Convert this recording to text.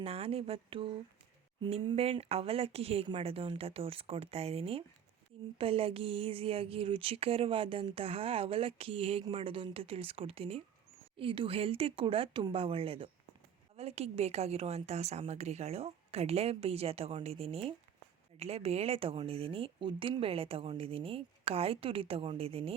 ನಾನಿವತ್ತು ನಿಂಬೆಹಣ್ಣು ಅವಲಕ್ಕಿ ಹೇಗೆ ಮಾಡೋದು ಅಂತ ತೋರಿಸ್ಕೊಡ್ತಾ ಇದ್ದೀನಿ. ಸಿಂಪಲ್ಲಾಗಿ, ಈಸಿಯಾಗಿ, ರುಚಿಕರವಾದಂತಹ ಅವಲಕ್ಕಿ ಹೇಗೆ ಮಾಡೋದು ಅಂತ ತಿಳಿಸ್ಕೊಡ್ತೀನಿ. ಇದು ಹೆಲ್ತಿಗೆ ಕೂಡ ತುಂಬ ಒಳ್ಳೆಯದು. ಅವಲಕ್ಕಿಗೆ ಬೇಕಾಗಿರುವಂತಹ ಸಾಮಗ್ರಿಗಳು: ಕಡಲೆ ಬೀಜ ತೊಗೊಂಡಿದ್ದೀನಿ, ಕಡಲೆ ಬೇಳೆ ತೊಗೊಂಡಿದ್ದೀನಿ, ಉದ್ದಿನ ಬೇಳೆ ತೊಗೊಂಡಿದ್ದೀನಿ, ಕಾಯಿ ತುರಿ ತೊಗೊಂಡಿದ್ದೀನಿ.